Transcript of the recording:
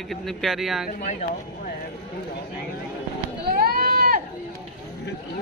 कितनी प्यारी आंख।